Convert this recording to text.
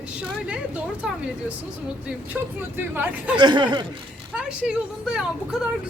Şöyle doğru tahmin ediyorsunuz, mutluyum. Çok mutluyum arkadaşlar. Her şey yolunda ya. Bu kadar.